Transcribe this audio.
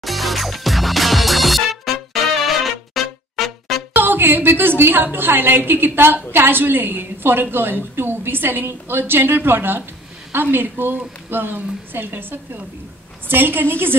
Okay, because we have to highlight कि कितना casual है ये for a girl to be selling a general product. आप मेरे को सेल कर सकते हो अभी? सेल करने की।